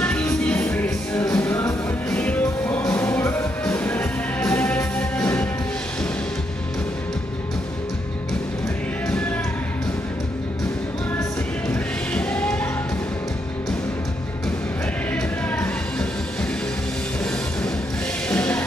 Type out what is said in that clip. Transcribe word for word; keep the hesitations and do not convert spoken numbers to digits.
Easy facing love when your whole world black. Painted black. I wanna see you painted, painted black.